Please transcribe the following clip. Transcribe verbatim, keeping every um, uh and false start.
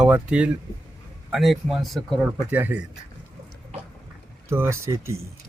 गावातील अनेक माणसं करोडपती आहेत. तर शेती.